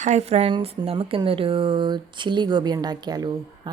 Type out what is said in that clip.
Hi friends, നമുക്കിന്നൊരു chilli gobi ഉണ്ടാക്കിയാലോ?